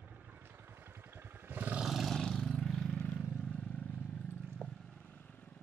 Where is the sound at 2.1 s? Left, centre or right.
Centre.